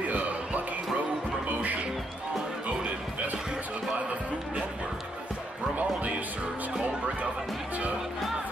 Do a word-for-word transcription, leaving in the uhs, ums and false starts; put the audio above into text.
Lucky Row promotion. Voted best pizza by the Food Network. Grimaldi serves cold brick oven pizza.